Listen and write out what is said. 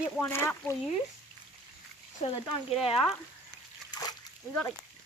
Get one out for you so they don't get out. We got to.